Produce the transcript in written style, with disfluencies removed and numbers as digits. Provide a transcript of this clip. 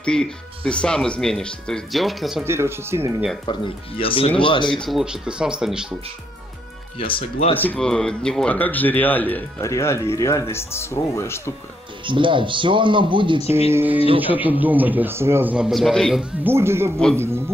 Ты сам изменишься. То есть девушки на самом деле очень сильно меняют парней. Я Тебе не нужно становиться лучше, ты сам станешь лучше. Я согласен. Ну, типа, невольно. А как же реалии? А реалии, реальность суровая штука. Блядь, все оно будет, и что тут думать, вот серьезно, блядь. Смотри, вот будет и будет, не